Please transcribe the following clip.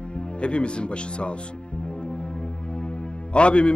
Hepimizin başı sağ olsun. Abimin